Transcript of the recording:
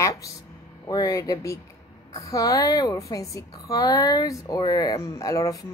House or the big car or fancy cars or a lot of.